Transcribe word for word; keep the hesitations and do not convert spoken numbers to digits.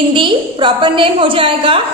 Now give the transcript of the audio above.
Hindi proper name हो जाएगा।